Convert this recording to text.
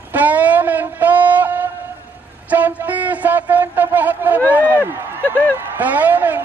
2 minute 34 second 72 point. 2 minute.